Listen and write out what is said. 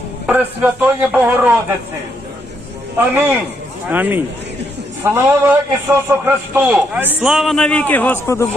Пресвятої Богородиці. Амінь. Амінь. Слава Ісусу Христу! Слава навіки Господу.